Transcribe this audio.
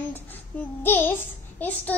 And this is to